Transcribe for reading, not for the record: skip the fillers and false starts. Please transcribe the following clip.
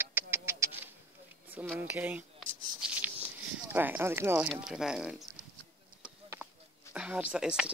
Little monkey. Right, I'll ignore him for a moment. How hard as that is to